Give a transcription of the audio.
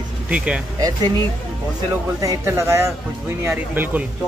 ठीक है। ऐसे नहीं, बहुत से लोग बोलते हैं इतना लगाया खुशबू ही नहीं आ रही थी। बिल्कुल। तो।